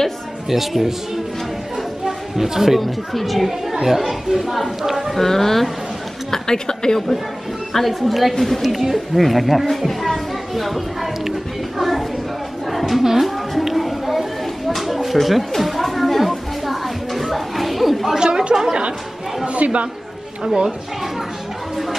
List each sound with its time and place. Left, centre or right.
0.5 s speech: centre
2.0 s a sound: centre
2.8 s a woman's voice: centre
5.1 s speech: centre
6.3 s a woman's voice: left
7.7 s a woman's voice: centre
9.7 s a sound: centre
12.7 s a sound: centre
13.0 s music: centre
14.7 s a sound: centre
18.2 s chatter: right
19.4 s speech: right
20.4 s a woman's voice: centre